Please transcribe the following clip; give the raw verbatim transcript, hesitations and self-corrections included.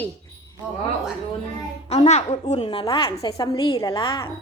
บ่อุ่น เอาน้ำอุ่นๆนะล้างใส่สำลีละล้าง.